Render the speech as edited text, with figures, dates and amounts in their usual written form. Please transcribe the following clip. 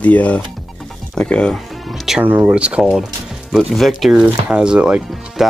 The I'm trying to remember what it's called, but Vector has it like that.